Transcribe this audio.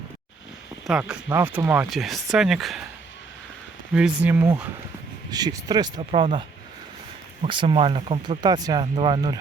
Так, на автоматі Сценік відзніму 6300, правда. Максимальна комплектація 2.0.